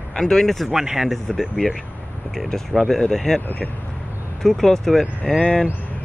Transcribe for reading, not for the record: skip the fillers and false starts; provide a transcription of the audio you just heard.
I'm doing this with one hand, this is a bit weird. Okay, just rub it at the head. Okay, too close to it, and...